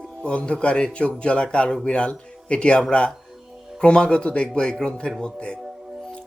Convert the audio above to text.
অন্ধকারে চোখ জ্বলা কালো বিড়াল, এটি আমরা ক্রমাগত দেখব এই গ্রন্থের মধ্যে।